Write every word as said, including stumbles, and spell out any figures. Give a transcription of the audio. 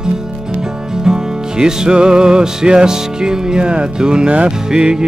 Κι ίσως η ασχήμια του να φύγει.